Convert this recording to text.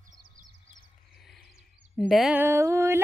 डौल।